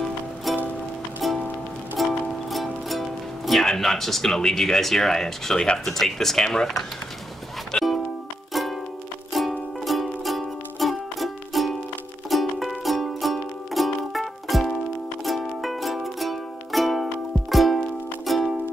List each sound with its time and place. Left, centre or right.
0.5 s music: centre
4.3 s speech: centre
7.7 s music: left
8.5 s music: centre